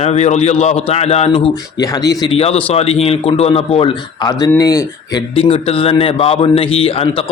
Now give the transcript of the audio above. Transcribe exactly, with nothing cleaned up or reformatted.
നവവി റളിയല്ലാഹു തആല അൻഹു ഈ ഹദീസ് റിയാദ് സാലിഹീനിൽ കൊണ്ടുവന്നപ്പോൾ അതിന് ഹെഡിങ് ഇട്ടത് തന്നെ ബാബുൻ നഹി അൻ.